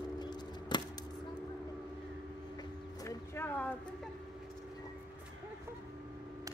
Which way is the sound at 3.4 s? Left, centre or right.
Centre.